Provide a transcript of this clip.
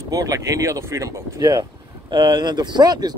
Boat like any other Freedom boat. Yeah. And then the front is